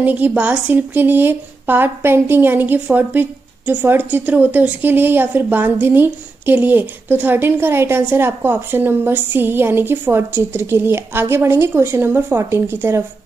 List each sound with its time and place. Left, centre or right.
0.0 s a woman's voice: centre